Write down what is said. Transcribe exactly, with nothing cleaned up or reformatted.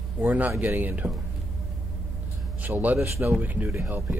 We're not getting into them. So let us know what we can do to help you.